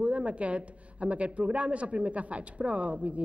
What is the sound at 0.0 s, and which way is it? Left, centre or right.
A woman's voice, right.